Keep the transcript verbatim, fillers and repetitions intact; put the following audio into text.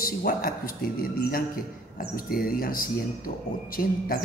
Es igual a que ustedes digan que, a que ustedes digan ciento ochenta.